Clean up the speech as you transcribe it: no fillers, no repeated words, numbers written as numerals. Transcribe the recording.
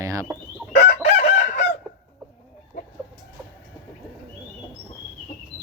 ครับ